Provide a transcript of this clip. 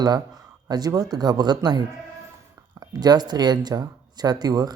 अजिबात घाबरत नाहीत. ज्या स्त्रियांच्या छातीवर.